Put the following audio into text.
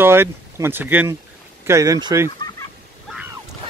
Side, once again, gate entry.